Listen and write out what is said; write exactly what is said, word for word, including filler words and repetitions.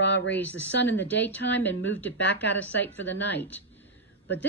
Ra raised the sun in the daytime and moved it back out of sight for the night. But this